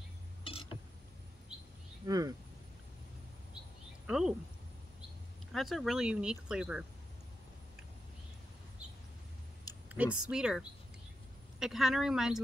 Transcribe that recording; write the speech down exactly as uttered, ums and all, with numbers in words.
Mm. Oh, that's a really unique flavor. It's sweeter. It kind of reminds me.